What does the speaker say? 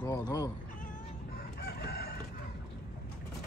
God, huh?